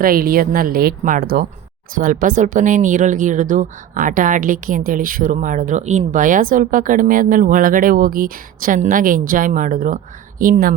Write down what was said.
ಇಳಿಯೋದನ್ನ late ಮಾಡ್ದೋ. ಸ್ವಲ್ಪ ಸ್ವಲ್ಪನೇ ನೀರೊಳಗೆ ಇಳಿದು ಆಟ ಆಡಲಿಕ್ಕೆ ಅಂತೇಳಿ ಶುರು ಮಾಡಿದ್ರು. ಇನ್ನು ಭಯ ಸ್ವಲ್ಪ ಕಡಿಮೆ ಆದಮೇಲೆ ಒಳಗಡೆ ಹೋಗಿ ಚೆನ್ನಾಗಿ ಎಂಜಾಯ್ ಮಾಡಿದ್ರು. ಇನ್ನು.